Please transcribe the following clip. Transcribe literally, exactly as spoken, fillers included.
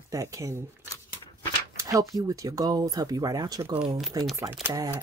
that can help you with your goals, help you write out your goals, things like that.